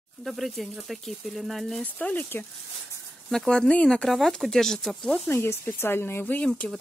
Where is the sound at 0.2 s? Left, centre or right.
Centre.